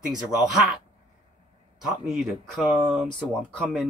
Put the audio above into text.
Things are all hot. Taught me to come, so I'm coming.